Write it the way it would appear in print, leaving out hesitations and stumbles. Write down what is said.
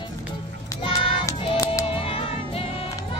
Laterne.